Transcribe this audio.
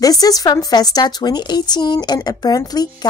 This is from Festa 2018 and apparently